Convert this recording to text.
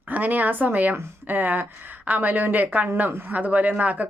അങ്ങനെ ആ സമയം അമലുവിന്റെ കണ്ണും അതുപോലെ നാക്കൊക്കെ